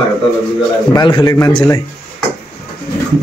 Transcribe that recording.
बाल खोलेको मान्छेलाई।